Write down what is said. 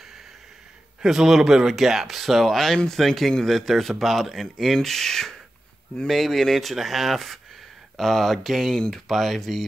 There's a little bit of a gap. So I'm thinking that there's about an inch, maybe an inch and a half gained by the